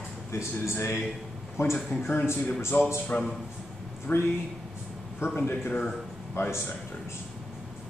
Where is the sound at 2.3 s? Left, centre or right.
Left.